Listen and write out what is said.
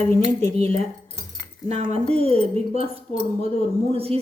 தெரியல. நான் வந்து பிக் பாஸ் போடும்போது ஒரு 3 சீசன்.